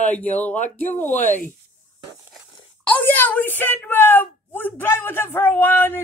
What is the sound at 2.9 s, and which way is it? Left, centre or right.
A woman's voice, left.